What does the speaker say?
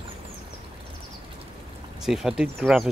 See, if I did